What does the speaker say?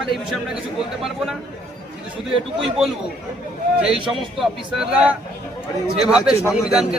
এই বিষয়ে আমরা কিছু বলতে পারবো না, কিন্তু শুধু এটুকুই বলবো যে এই সমস্ত অফিসাররা যেভাবে সংবিধানকে